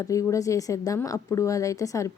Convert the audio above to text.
Curry కూడా చేసేద్దాం, అప్పుడు అదైతే సరిపోతుంది.